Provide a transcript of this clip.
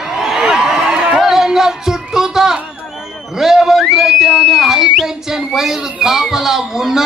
కొడంగల్ చుట్టూతా రేవంత్ రెడ్డి అనే high tension wire కాపలా ఉన్న.